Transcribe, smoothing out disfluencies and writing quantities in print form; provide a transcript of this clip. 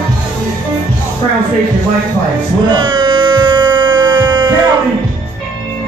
Crown Station Mike Fights. What up? County.